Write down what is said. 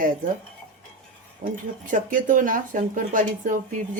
घ्यायचं. पण शक्यतो ना शंकरपालीचं पीठ.